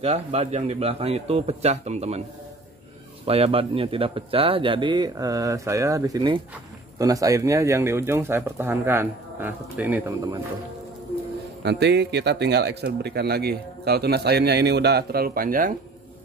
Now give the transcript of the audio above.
Bud yang di belakang itu pecah teman-teman. Supaya budnya tidak pecah, jadi saya di sini tunas airnya yang di ujung saya pertahankan. Nah, seperti ini teman-teman tuh. Nanti kita tinggal eksel berikan lagi. Kalau tunas airnya ini udah terlalu panjang,